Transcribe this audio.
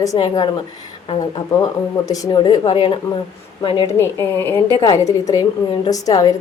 സ്നേഹം കാണുമ്പോൾ. അപ്പോൾ മുത്തശ്ശിനോട് പറയണം, മനുവേട്ടനെ എന്റെ കാര്യത്തിൽ ഇത്രയും ഇൻട്രസ്റ്റ് ആവരുത്.